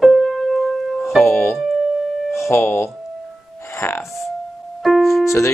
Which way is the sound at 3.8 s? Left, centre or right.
Left.